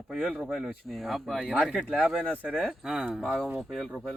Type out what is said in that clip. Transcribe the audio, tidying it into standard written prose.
30,000 రూపాయలు వచ్చినాయి. అబ్బా, మార్కెట్ ల్యాబ్ అయినా సరే బాగా 30,000 రూపాయలు.